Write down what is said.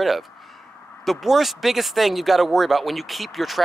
Rid of. The worst, biggest thing you've got to worry about when you keep your trash.